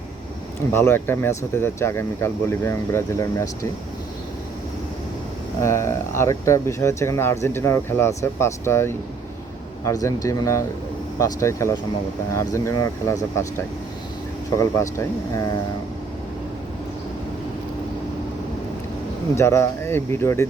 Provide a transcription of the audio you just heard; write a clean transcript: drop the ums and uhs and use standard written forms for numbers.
ভালো একটা ম্যাচ হতে যাচ্ছে আগামীকাল বলিভিয়া এবং ব্রাজিলের ম্যাচটি। আরেকটা বিষয় হচ্ছে এখানে আর্জেন্টিনারও খেলা আছে 5টায়, আর্জেন্টিনার 5টায় খেলা সম্ভবত। হ্যাঁ, আর্জেন্টিনার খেলা আছে 5টায়, সকাল 5টায়। যারা এই ভিডিওটি